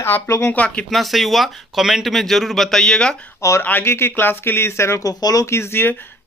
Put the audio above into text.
आप लोगों का कितना सही हुआ कमेंट में जरूर बताइएगा और आगे के क्लास के लिए इस चैनल को फॉलो कीजिए।